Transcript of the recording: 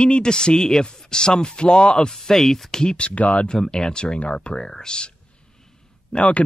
Need to see if some flaw of faith keeps God from answering our prayers. Now, it can